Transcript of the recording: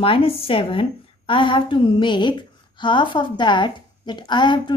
Minus 7, I have to make half of that, that I have to